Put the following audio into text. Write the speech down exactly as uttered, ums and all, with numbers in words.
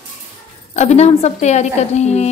अभी ना हम सब तैयारी कर रहे हैं।